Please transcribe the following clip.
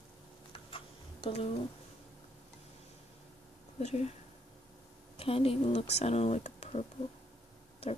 Blue glitter. Kind of even looks, I don't know, like a purple. Dark.